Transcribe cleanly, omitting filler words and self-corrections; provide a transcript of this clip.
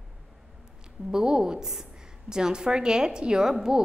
Boots. Don't forget your boots.